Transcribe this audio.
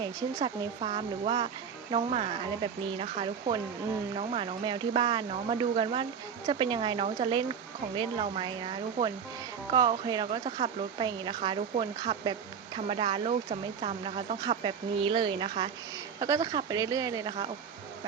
อย่างเช่นสัตว์ในฟาร์มหรือว่าน้องหมาอะไรแบบนี้นะคะ ทุกคนน้องหมาน้องแมวที่บ้านเนาะมาดูกันว่าจะเป็นยังไงน้องจะเล่นของเล่นเราไหมนะทุกคนก็โอเคเราก็จะขับรถไปอย่างนี้นะคะ ทุกคนขับแบบธรรมดาโลกจะไม่จำนะคะ ต้องขับแบบนี้เลยนะคะ แล้วก็จะขับไปเรื่อยๆเลยนะคะ